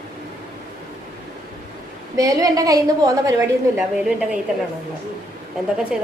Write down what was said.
വേലു എന്റെ കയ്യിൽ നിന്ന് പോകുന്ന പരിപാടിയൊന്നുമില്ല. വേലു എന്റെ കയ്യിൽ തന്നെയാണല്ലോ. എന്തൊക്കെ ചെയ്താലും.